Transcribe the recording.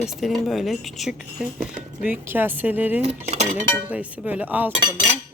Göstereyim böyle küçük ve büyük kaseleri. Şöyle burada ise böyle altılı.